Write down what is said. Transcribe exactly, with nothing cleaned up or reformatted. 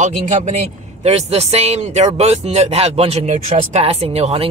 Logging Company. There's the same, they're both no, have a bunch of no trespassing, no hunting.